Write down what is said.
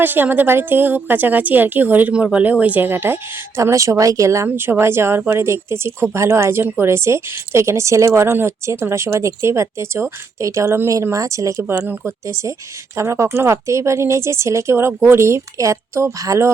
পাশে আমাদের বাড়ি থেকে খুব কাছাকাছি আর কি, হরির মোড় বলে ওই জায়গাটায়। তো আমরা সবাই গেলাম। সবাই যাওয়ার পরে দেখতেছি খুব ভালো আয়োজন করেছে। তো এখানে ছেলে বরণ হচ্ছে, তোমরা সবাই দেখতেই পারতেছো। তো এটা হলো মেয়ের মা, ছেলেকে বরণ করতেছে। তো আমরা কখনো ভাবতেই পারিনি যে ছেলেকে ওরা গরিব এত ভালো।